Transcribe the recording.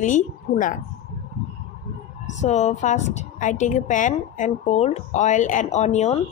Bhuna. So first I take a pan and poured oil and onion.